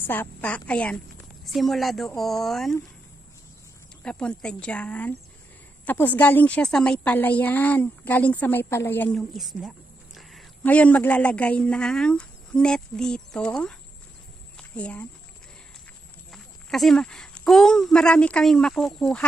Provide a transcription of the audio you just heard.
Sapa. Ayan. Simula doon. Papunta dyan. Tapos galing siya sa may palayan. Galing sa may palayan yung isda. Ngayon maglalagay ng net dito. Ayan. Kasi kung marami kaming makukuha.